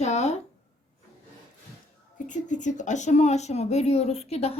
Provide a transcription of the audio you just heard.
Küçük küçük aşama aşama bölüyoruz ki daha